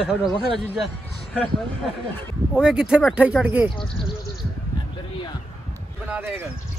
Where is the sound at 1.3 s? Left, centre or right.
Centre.